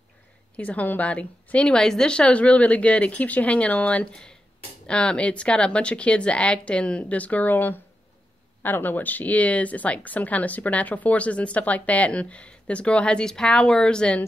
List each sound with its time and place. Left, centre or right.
0.6 s speech: left
4.1 s speech: centre